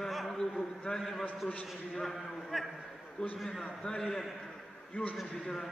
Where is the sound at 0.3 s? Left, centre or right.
Centre.